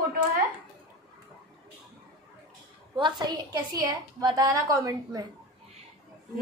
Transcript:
Photo है, बहुत सही है। कैसी है बताना कमेंट में।